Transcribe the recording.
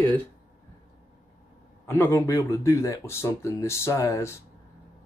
I'm not going to be able to do that with something this size.